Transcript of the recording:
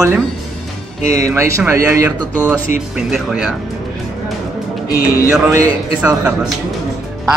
Golem. El Magician me había abierto todo así pendejo ya. Y yo robé esas dos cartas.